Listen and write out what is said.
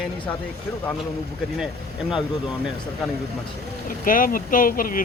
એની સાથે એક ખેડૂત આંદોલન ઊભું કરીને એમના વિરોધમાં અમે સરકારના વિરોધમાં છીએ. કયા મુદ્દાઓ ઉપર?